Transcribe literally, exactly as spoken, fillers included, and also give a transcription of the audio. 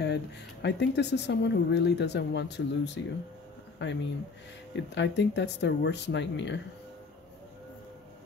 I think this is someone who really doesn't want to lose you. I mean, it, I think that's their worst nightmare.